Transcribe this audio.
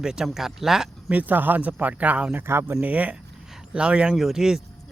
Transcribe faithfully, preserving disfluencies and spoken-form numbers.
เบ็ดจำกัดและมิสเตอร์ฮอนสปอร์ตกราวนะครับ วันนี้ เรายังอยู่ที่